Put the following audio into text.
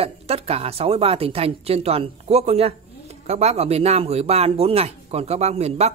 Tất cả 63 tỉnh thành trên toàn quốc luôn nhé. Các bác ở miền Nam gửi 3 đến 4 ngày, còn các bác miền Bắc.